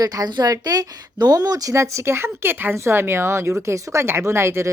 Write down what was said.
단수할 때 너무 지나치게 함께 단수하면 이렇게 수관 얇은 아이들은.